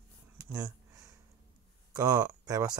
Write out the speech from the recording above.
นะก็แปลภาษา